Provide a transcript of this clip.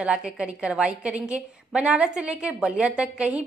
चला के कड़ी कार्रवाई करेंगे। बनारस से लेकर बलिया तक कहीं।